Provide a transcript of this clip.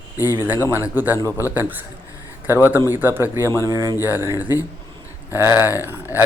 ఈ విధంగా మనకు దాని లోపల కనిపిస్తుంది. తర్వాత మిగతా ప్రక్రియ మనం ఏమేం చేయాలనేది.